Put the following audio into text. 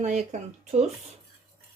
Yakın tuz.